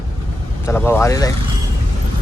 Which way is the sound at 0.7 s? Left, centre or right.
Centre.